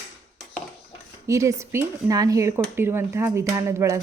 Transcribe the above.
ಈ ರೆಸಿಪಿ ನಾನು ಹೇಳ್ಕೊಟ್ಟಿರುವಂತಹ ವಿಧಾನದೊಳಗೆ.